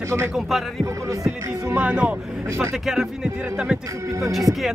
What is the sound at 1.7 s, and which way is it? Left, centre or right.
Speech, centre.